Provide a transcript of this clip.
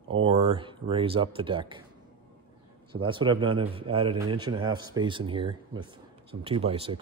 or raise up the deck. So that's what I've done. I've added an inch and a half space in here with some 2x6.